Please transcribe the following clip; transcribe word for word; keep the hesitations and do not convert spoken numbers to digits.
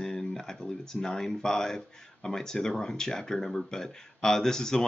I believe it's nine five. I might say the wrong chapter number, but uh, this is the one.